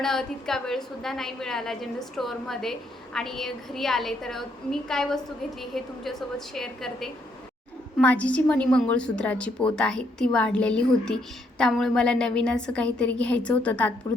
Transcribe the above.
पण तितका वेळसुद्धा नाही मिळाला जनरल स्टोअरमध्ये आणि घरी आले तर मी काय वस्तू घेतली हे तुमच्यासोबत शेअर करते. माझी जी मणी मंगळसूत्राची पोत आहे ती वाढलेली होती, त्यामुळे मला नवीन असं काहीतरी घ्यायचं होतं तात्पुरतं.